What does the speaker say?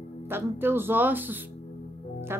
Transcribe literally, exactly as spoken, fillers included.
Tá nos teus ossos, tá.